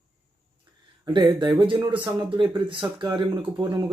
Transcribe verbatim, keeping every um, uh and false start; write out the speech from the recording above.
అంటే దైవజనుడు సన్నద్ధుడై ప్రతి సత్కార్యమునకు పూర్ణముగా.